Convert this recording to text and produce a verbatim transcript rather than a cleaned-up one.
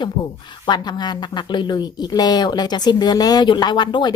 ชมพู วันทำงานหนักๆลุยๆ อีกแล้ว แล้วจะสิ้นเดือนแล้วหยุดหลายวันด้วย